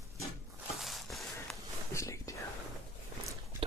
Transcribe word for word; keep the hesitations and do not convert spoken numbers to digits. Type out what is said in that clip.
Ich leg dir.